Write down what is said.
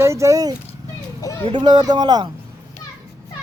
చెయ్యి చెయ్యి, యూట్యూబ్లో పెడతాం మళ్ళా.